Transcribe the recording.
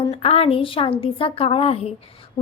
आणि शांतीचा काळ आहे.